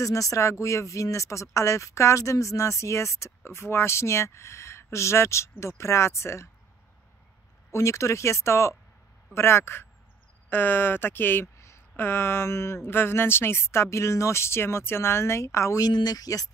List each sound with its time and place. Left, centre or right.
0.0 s speech: left
7.7 s speech: left
11.4 s speech: left